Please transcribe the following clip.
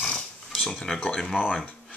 Something I've got in mind.